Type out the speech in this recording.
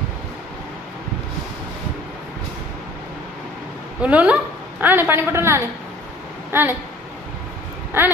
ଓହ୍ଲଉନୁ, ଆଣେ ପାଣି ବୋଟଲ, ଆଣେ ଆଣେ। ଆଣେ।